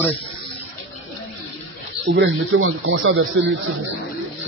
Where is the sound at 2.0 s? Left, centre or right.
Right.